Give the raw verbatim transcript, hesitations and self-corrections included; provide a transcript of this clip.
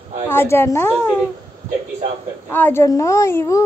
आ जाना। चल तेरे टट्टी साफ करते हैं। आ जाना इवू।